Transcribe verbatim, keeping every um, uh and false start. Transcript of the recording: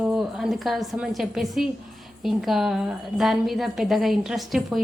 అందుకోసం అని చెప్పేసి ఇంకా దాని మీద పెద్దగా ఇంట్రెస్టే పోయింది.